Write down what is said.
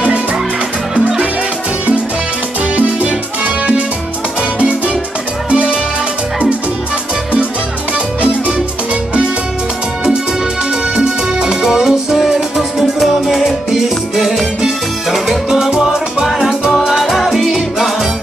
Al conocernos me prometiste darme tu amor para toda la vida.